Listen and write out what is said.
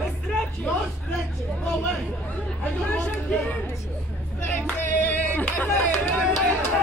Stretching. No stretching. Go away. I don't want to.